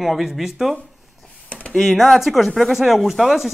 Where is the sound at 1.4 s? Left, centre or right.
Left.